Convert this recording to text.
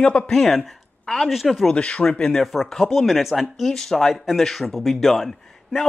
Up a pan, I'm just going to throw the shrimp in there for a couple of minutes on each side and the shrimp will be done. Now